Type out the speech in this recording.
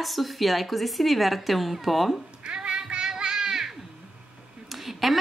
Sofia, dai, così si diverte un po'. Emma.